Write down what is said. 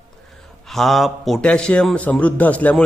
हा पोटॅशियम समृद्ध असल्यामुळे.